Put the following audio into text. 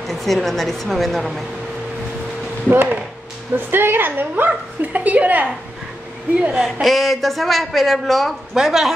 En serio, la nariz se me ve enorme. Uy, no se te ve grande, mamá. Deja de llorar. Llorar. Entonces voy a esperar el vlog. Voy a esperar.